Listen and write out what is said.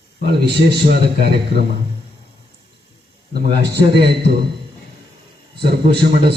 ಬಹಳ ವಿಶೇಷವಾದ ಕಾರ್ಯಕ್ರಮ. ನಮಗೆ ಆಶ್ಚರ್ಯ ಆಯಿತು. ಸರ್ಪುಷ ಮಠ.